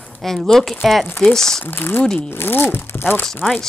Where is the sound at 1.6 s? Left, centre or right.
Left.